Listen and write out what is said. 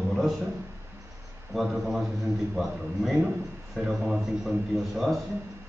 Por 8, 4,64 menos 0,58h.